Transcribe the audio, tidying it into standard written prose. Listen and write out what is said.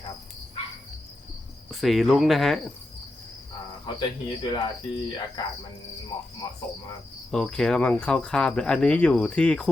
ครับ สีรุ้งนะฮะ เขาจะ heat เวลาที่อากาศมันเหมาะสมครับ โอเคกำลังเข้าคาบเลย อันนี้อยู่ที่